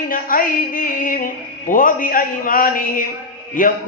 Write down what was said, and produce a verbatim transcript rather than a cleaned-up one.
أيديهم وبأيمانهم.